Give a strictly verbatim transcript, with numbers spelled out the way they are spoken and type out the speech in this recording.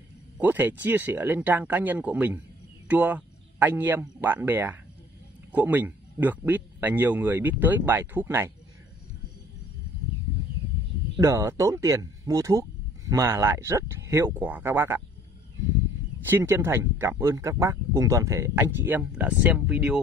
Có thể chia sẻ lên trang cá nhân của mình cho anh em, bạn bè của mình được biết và nhiều người biết tới bài thuốc này. Đỡ tốn tiền mua thuốc mà lại rất hiệu quả các bác ạ. Xin chân thành cảm ơn các bác cùng toàn thể anh chị em đã xem video.